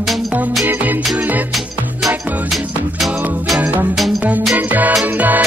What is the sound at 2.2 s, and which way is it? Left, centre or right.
Music, right.